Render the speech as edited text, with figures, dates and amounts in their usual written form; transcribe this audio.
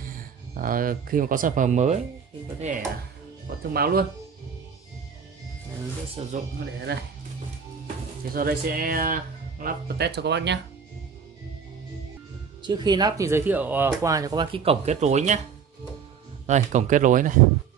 Khi mà có sản phẩm mới thì có thể có thông báo luôn. Hướng dẫn sử dụng để ở đây. Thì sau đây sẽ lắp và test cho các bác nhé. Trước khi lắp thì giới thiệu qua cho các bác cái cổng kết nối nhé. Đây, cổng kết nối này.